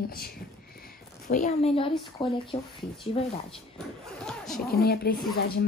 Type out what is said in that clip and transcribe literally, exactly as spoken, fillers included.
Gente, foi a melhor escolha que eu fiz, de verdade. Achei que não ia precisar de